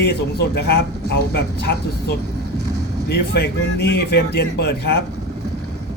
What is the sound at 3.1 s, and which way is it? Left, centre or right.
Speech, left.